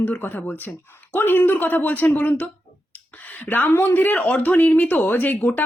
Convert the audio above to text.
হিন্দুর কথা বলছেন? কোন হিন্দুর কথা বলছেন বলুন তো? রাম মন্দিরের অর্ধনির্মিত যে গোটা